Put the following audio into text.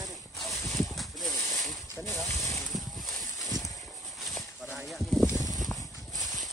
Kanira. Paraya.